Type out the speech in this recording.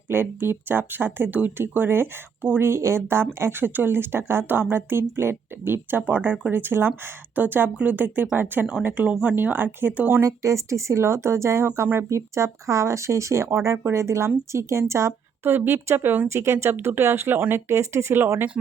Plate beef চাপ, সাথে দুইটি করে পুরি, এর দাম 140 টাকা। তো আমরা 3 প্লেট বিফ চাপ অর্ডার করেছিলাম। তো চাপগুলো দেখতেই পাচ্ছেন অনেক লোভনীয় আর খেতেও অনেক টেস্টি ছিল। তো যাই হোক, আমরা বিফ চাপ খাওয়া শেষে অর্ডার করে দিলাম চিকেন চাপ। তো বিফ চাপ এবং চিকেন চাপ দুটোই আসলে অনেক টেস্টি ছিল, অনেক।